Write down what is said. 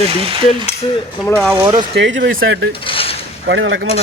Details നമ്മൾ ആ ഓരോ സ്റ്റേജ് വൈസായിട്ട് പണി നടക്കുമ്പോൾ.